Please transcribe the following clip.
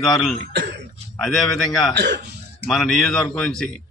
దారుల్ని అదేవిధంగా మన నియోజకవర్గం నుంచి.